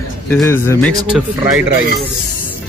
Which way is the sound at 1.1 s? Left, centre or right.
Centre.